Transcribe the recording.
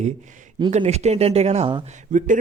ఇంకా నెక్స్ట్ ఏంటంటే కనుక విక్టరీ.